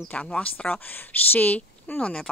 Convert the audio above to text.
Noastră și nu ne va.